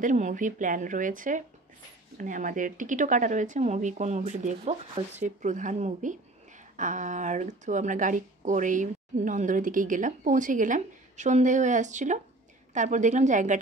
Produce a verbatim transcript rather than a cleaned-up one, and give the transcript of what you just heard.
Movie plan রয়েছে, মানে আমাদের টিকিটও কাটা রয়েছে, মুভি কোন মুভিটা দেখবো হচ্ছে প্রধান মুভি। আর তো আমরা গাড়ি করেই নন্দনের দিকেই গেলাম, পৌঁছে গেলাম, সন্ধে হয়ে আসছিলো। তারপর দেখলাম জায়গাটা।